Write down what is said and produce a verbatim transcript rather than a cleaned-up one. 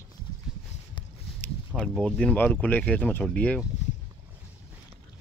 आज बहुत दिन बाद खुले खेत में छोड़ी है।